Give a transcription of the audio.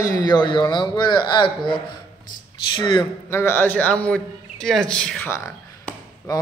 有人为了爱国去那个 H&M 店去砍，然。